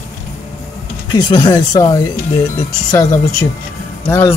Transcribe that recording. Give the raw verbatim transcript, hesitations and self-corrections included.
pissed when I saw the, the size of the chip. And I just